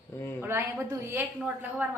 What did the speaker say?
ઓલો અહીંયા બધું એક નો એટલે સવારમાં.